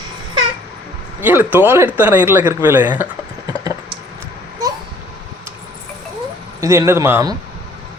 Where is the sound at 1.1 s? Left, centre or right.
Centre.